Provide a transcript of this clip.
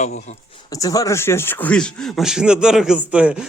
А це вариш і очкуєш, машина дорого стоїть.